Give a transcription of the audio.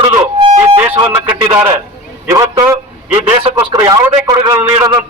ಈ ದೇಶವನ್ನ ಕಟ್ಟಿದ್ದಾರೆ. ಇವತ್ತು ಈ ದೇಶಕ್ಕೋಸ್ಕರ ಯಾವುದೇ ಕೊಡುಗೆಗಳನ್ನು ನೀಡದಂತ.